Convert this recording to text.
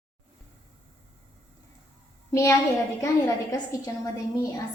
मी आहे राधिका आणि राधिकाच किचनमध्ये मी आज.